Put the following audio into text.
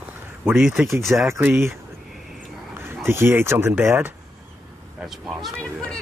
What do you think exactly? Think he ate something bad? That's possible, yeah.